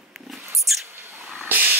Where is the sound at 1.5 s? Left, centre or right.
Right.